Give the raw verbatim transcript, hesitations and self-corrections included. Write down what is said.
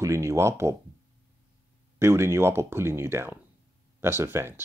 Pulling you up or building you up or pulling you down. That's a fact.